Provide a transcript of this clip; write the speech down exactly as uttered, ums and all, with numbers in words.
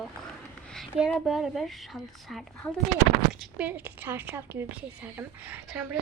Yere böyle bir halı serdim. Halı değil yani, küçük bir çarşaf gibi bir şey serdim. Sonra buraya.